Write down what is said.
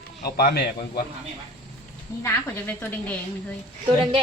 เอาปลาแม่ก่อนดีกว่า นี่นะข่อยอยากได้ตัวแดงๆนี่เฮ้ย ตัวแด